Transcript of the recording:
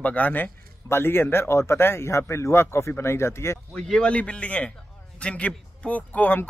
बागान है बाली के अंदर, और पता है यहाँ पे लुवाक कॉफी बनाई जाती है। वो ये वाली बिल्ली है जिनकी पूप को हम।